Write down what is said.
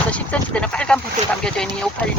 10cm 되는 빨간 포트에 담겨져 있는 이 오팔.